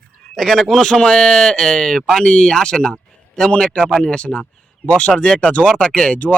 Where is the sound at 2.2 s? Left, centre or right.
Centre.